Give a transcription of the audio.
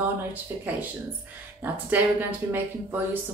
Notifications. Now today we're going to be making for you some